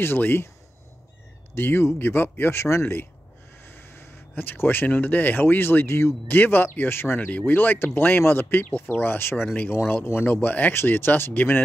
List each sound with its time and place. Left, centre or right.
0.0 s speech: left
1.5 s speech: left
6.2 s speech: left
7.2 s speech: left